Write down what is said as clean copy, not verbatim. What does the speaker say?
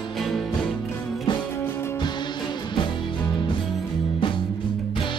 (no speech)